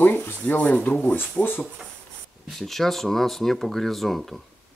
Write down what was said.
Мы сделаем другой способ. Сейчас у нас не по горизонту.